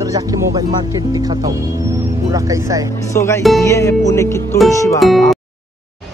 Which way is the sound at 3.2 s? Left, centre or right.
Centre.